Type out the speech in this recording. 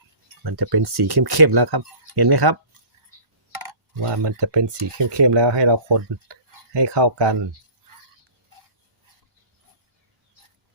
มันจะเป็นสีเข้มๆแล้วครับ เห็นไหมครับ ว่ามันจะเป็นสีเข้มๆแล้วให้เราคน ให้เข้ากัน